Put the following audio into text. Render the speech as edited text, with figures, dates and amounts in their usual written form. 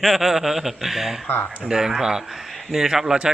แดงผาก แดงผากนี่ครับเราใช้